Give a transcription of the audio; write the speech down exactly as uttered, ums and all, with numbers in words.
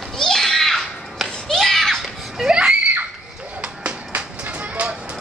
Yeah! Yeah!